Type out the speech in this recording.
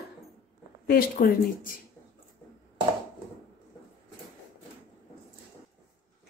Paste করে নিচ্ছি।